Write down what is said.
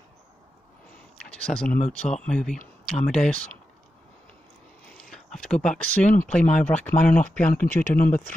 It just says in the Mozart movie, Amadeus. I have to go back soon and play my Rachmaninoff Piano Concerto number 3.